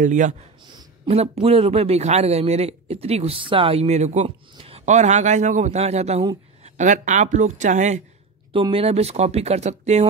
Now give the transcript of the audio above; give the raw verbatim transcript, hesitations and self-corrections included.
लिया, मतलब पूरे रुपए बेकार गए मेरे, इतनी गुस्सा आई मेरे को। और हाँ गाइस, मैं आपको बताना चाहता हूँ, अगर आप लोग चाहें तो मेरा बेस कॉपी कर सकते हो।